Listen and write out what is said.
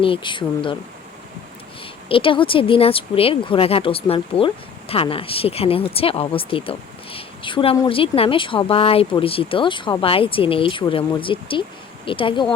সুন্দর। এটা হচ্ছে দিনাজপুরের ঘোড়াঘাট ওসমানপুর থানা, সেখানে হচ্ছে অবস্থিত। সুরা মসজিদ নামে সবাই পরিচিত, সবাই চেনে এই সুরা মসজিদটি। এটা আগে।